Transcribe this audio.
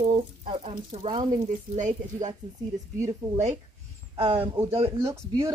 Surrounding this lake, as you guys can see, this beautiful lake. Although it looks beautiful.